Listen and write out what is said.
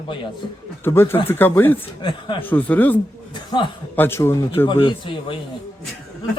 Боятся. Тебе ТЦК боїться? Що, серйозно? А чого вони И тебе бояться? полицию, и военные. Ну,